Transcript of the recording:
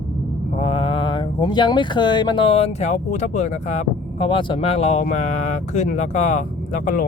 ผมยังไม่เคยมานอนแถวภูทับเบิกนะครับ เพราะว่าส่วนมากเรามาขึ้นแล้วก็ลง